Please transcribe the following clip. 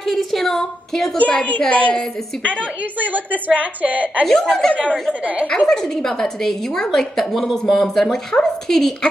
Katie's channel, Katie Flipside, because it's super cute. I don't usually look this ratchet. I just haven't showered today. I was actually thinking about that today. You are like that one of those moms that I'm like, how does Katie